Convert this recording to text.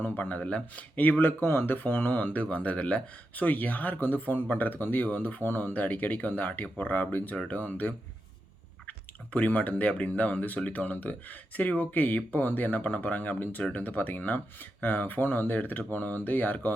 பண்ணதில்லை. இவளுக்கும் வந்து ஃபோனும் வந்து வந்ததில்லை. ஸோ யாருக்கு வந்து ஃபோன் பண்ணுறதுக்கு வந்து இவ வந்து ஃபோனை வந்து அடிக்கடிக்கு வந்து ஆட்டிய போடுறா அப்படின்னு சொல்லிட்டு வந்து புரிய மாட்டேங்குதே அப்படின்னு தான் வந்து சொல்லி தோணுது. சரி ஓகே, இப்போ வந்து என்ன பண்ண போகிறாங்க அப்படின்னு சொல்லிட்டு வந்து பார்த்தீங்கன்னா, ஃபோனை வந்து எடுத்துகிட்டு போன வந்து யாருக்கோ.